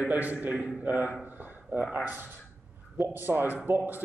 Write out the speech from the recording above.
Basically asked what size box